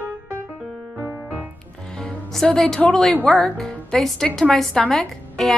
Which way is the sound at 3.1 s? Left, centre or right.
Left.